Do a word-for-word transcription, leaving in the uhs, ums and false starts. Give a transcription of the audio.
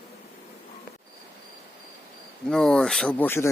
No, so bo.